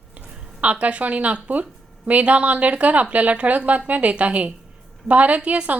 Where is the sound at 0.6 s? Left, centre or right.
Right.